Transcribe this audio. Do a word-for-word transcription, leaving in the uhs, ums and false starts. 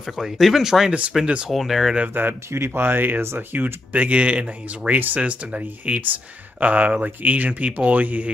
They've been trying to spin this whole narrative that PewDiePie is a huge bigot and that he's racist and that he hates uh, like Asian people, he hates